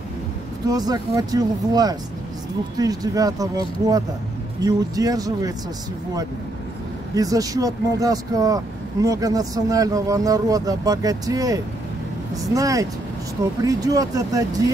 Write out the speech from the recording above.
Кто захватил власть с 2009 года и удерживается сегодня, и за счет молдавского многонационального народа богатеет, знайте, что придет этот день.